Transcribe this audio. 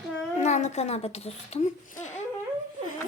Nanık ana dostum.